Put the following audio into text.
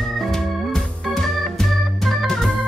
(no speech)